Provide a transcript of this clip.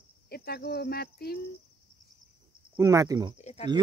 यताको माथिम। कुन माथिम हो?